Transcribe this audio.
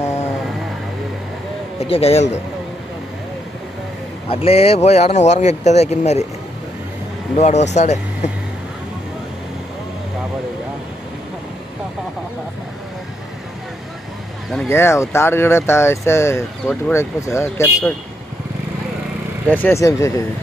ఎక్కే కయ్యలదు. అట్లే పోయి ఆడను ఓరంగా ఎక్కుతుంది ఎక్కింది మరి. ఉండు వాడు వస్తాడే. ನನಗೆ తాడు కూడా ఇస్తే కొట్టు కూడా ఎక్కువ కెర్సేసి ఏం చేసేది.